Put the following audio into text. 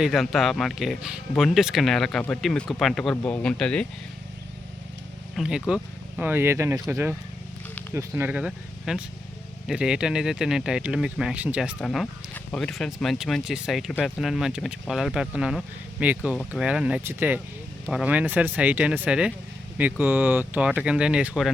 ఇదంతా మనకి బొండిసుక నేల కాబట్టి మీకు పంట కూడా బాగుంటుంది. మీకు ఏదైనా వేసుకోవచ్చు. చూస్తున్నారు కదా ఫ్రెండ్స్, రేట్ అనేది అయితే నేను టైటిల్ మీకు మెన్షన్ చేస్తాను. ఒకటి ఫ్రెండ్స్, మంచి మంచి సైట్లు పెడుతున్నాను, మంచి మంచి పొలాలు పెడుతున్నాను. మీకు ఒకవేళ నచ్చితే పొలమైనా సరే సైట్ అయినా సరే మీకు తోట కింద వేసుకోవడానికి.